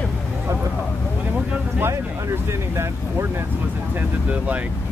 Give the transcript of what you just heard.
Well, then we'll go to the My understanding that ordinance was intended to like